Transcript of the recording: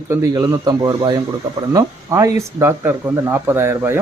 வந்து 750 ரூபாயும் கொடுக்கப்படணும். ஆயுஷ் டாக்டருக்கு வந்து 40,000 ரூபாயும்.